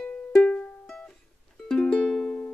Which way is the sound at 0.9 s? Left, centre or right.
Centre.